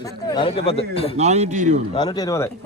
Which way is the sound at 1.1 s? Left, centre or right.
Right.